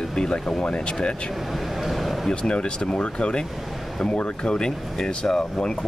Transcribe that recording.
It'd be like a 1-inch pitch. You'll notice the mortar coating. The mortar coating is 1/4.